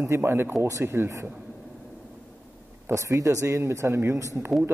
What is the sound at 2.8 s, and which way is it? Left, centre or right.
Speech, right.